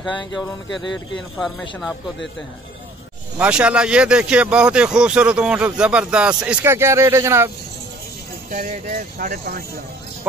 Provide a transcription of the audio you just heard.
दिखाएंगे और उनके रेट की इंफॉर्मेशन आपको देते हैं। माशाल्लाह ये देखिए बहुत ही खूबसूरत ऊँट, ज़बरदस्त। इसका क्या रेट है जनाब? इसका रेट है 5.5 लाख।